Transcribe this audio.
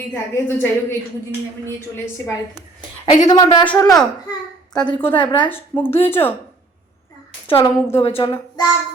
থাকে। তো যাই হোক, এইটুকু জিনিস আমি নিয়ে চলে এসেছি বাড়িতে। এই যে তোমার ব্রাশ হলো? তাদের কোথায় ব্রাশ? মুখ ধুয়েছো? চলো মুখ ধোবে, চলো।